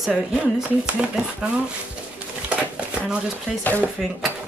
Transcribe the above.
So yeah, let's need to take this out and I'll just place everything.